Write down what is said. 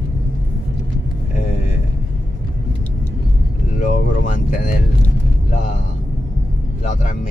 Logro mantener la transmisión.